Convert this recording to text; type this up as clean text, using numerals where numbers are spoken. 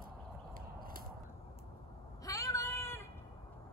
Halen!